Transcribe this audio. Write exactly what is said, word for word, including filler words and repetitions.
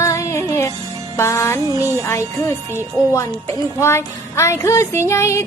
ป่านนี้อ้ายคือสิอ้วนเป็นควายอ้ายคือสิใหญ่